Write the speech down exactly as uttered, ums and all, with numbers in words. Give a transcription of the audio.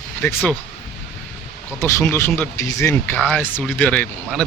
দেখছো কত সুন্দর সুন্দর ডিজাইন গায়ে চুড়িদারের, মানে।